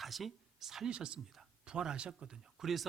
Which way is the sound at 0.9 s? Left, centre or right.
Right.